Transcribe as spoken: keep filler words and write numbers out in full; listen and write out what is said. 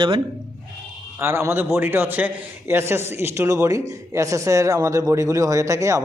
যাবেন। আর আমাদের বডিটা হচ্ছে S S স্টিলও body, S S এর আমাদের বডিগুলি হয়ে থাকে।